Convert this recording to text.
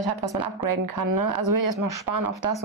Hat, was man upgraden kann. Ne? Also will ich erstmal sparen auf das.